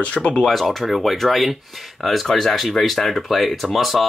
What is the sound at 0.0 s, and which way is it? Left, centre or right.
Speech, left.